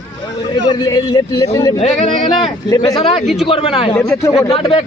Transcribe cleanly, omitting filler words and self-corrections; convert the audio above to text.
এখানে এখানে বেচারা কিছু করবে না, কাটবে।